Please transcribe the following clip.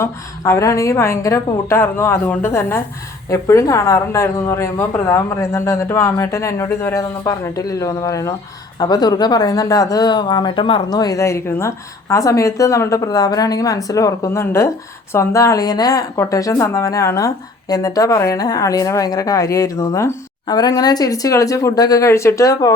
അവരാണെങ്കിൽ ഭയങ്കര കൂട്ടായിരുന്നു, അതുകൊണ്ട് തന്നെ എപ്പോഴും കാണാറുണ്ടായിരുന്നു എന്ന് പറയുമ്പോൾ പ്രതാപൻ പറയുന്നുണ്ട്, എന്നിട്ട് മാമേട്ടൻ എന്നോട് ഇതുവരെ അതൊന്നും പറഞ്ഞിട്ടില്ലല്ലോ എന്ന് പറയുന്നു. അപ്പോൾ ദുർഗ പറയുന്നുണ്ട്, അത് മാമേട്ടൻ മറന്നു പോയതായിരിക്കും എന്ന്. ആ സമയത്ത് നമ്മളുടെ പ്രതാപനാണെങ്കിൽ മനസ്സിൽ ഓർക്കുന്നുണ്ട്, സ്വന്തം അളിയനെ കൊട്ടേഷൻ തന്നവനാണ്, എന്നിട്ടാ പറയണേ അളിയനെ ഭയങ്കര കാര്യമായിരുന്നു എന്ന്. അവരങ്ങനെ ചിരിച്ച് കളിച്ച് ഫുഡൊക്കെ കഴിച്ചിട്ട്.